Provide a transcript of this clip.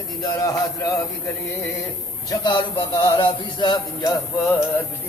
Dîdara hatira vî gelê çeqal û beqara fîsa bincaxwar piştî.